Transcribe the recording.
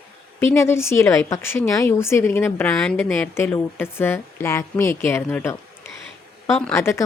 പിന്നെ അതൊരു ശീലമായി. പക്ഷേ ഞാൻ യൂസ് ചെയ്തിരിക്കുന്ന ബ്രാൻഡ് നേരത്തെ ലോട്ടസ്, ലാക്മേ ഒക്കെ ആയിരുന്നു കേട്ടോ. ഇപ്പം അതൊക്കെ.